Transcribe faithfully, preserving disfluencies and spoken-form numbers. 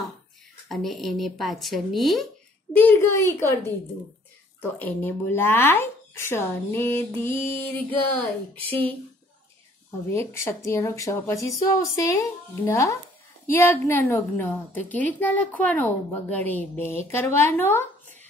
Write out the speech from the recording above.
અને એને પાછળની દીર્ઘ ઈ કરી દીધું, તો એને બોલાય ક્ષ ને દીર્ઘ ક્ષી. હવે ક્ષત્રિયનો ક્ષ પછી શું આવશે? જ્ઞ, યજ્ઞનો જ્ઞ. તો કેવી રીતના લખવાનો? બગડે બે કરવાનો.